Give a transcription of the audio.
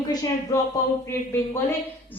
এডুকেশনের drop out rate বেঙ্গলে।